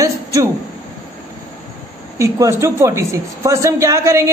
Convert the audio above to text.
2 equals to 46। First हम क्या करेंगे?